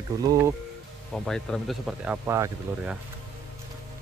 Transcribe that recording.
Dulu pompa hidram itu seperti apa gitu lur ya.